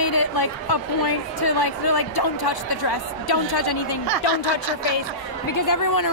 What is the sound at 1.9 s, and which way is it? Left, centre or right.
Speech, left.